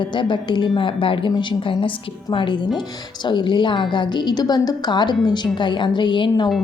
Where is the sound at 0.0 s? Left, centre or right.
Left.